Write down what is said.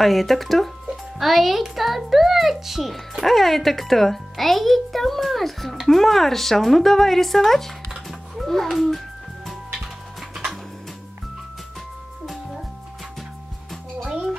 А это кто? А это Дачи. А это кто? А это Маршал. Маршал. Ну давай рисовать. Ой.